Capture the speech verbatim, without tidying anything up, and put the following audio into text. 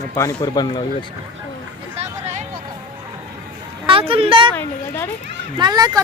పానీపూరి బండ్లు అవి వచ్చినాయి. కాకుండా మళ్ళా.